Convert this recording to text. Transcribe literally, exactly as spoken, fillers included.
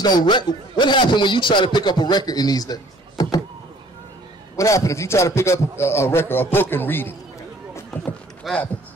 No record. What happened when you try to pick up a record in these days? What happened if you try to pick up a, a record, a book, and read it? What happens?